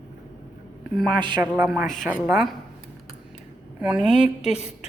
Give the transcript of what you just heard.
মাশাল্লাহ মাশাল্লাহ, অনেক টেস্ট।